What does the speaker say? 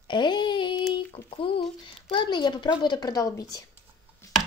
Эй, ку-ку. Ладно, я попробую это продолбить.